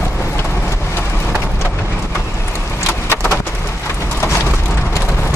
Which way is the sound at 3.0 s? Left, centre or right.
Left.